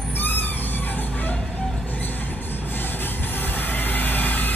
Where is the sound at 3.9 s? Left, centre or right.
Left.